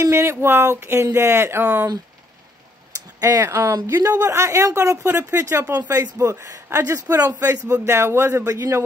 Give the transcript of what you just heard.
Minute walk, and that you know what? I am gonna put a picture up on Facebook. I just put on Facebook that I wasn't, but you know